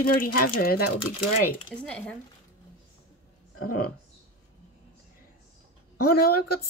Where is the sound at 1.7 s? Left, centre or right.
Centre.